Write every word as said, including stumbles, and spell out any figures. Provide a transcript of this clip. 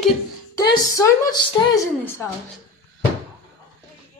There's so much stairs in this house.